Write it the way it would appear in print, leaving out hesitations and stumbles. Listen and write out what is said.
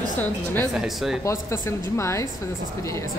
Santos, não é mesmo? É isso aí. Aposto que está sendo demais fazer essa experiência, essa